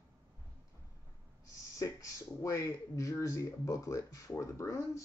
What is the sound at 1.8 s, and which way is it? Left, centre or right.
Speech, left.